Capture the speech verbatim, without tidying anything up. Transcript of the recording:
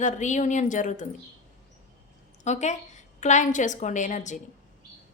Reunion జరుగుతుంది. Okay, claim చేసుకోండి ఎనర్జీని.